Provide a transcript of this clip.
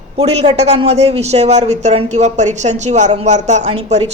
पुढील घटकांमध्ये विषयवार वितरण किंवा परीक्षांची वारंवारता आणि परीक्षा.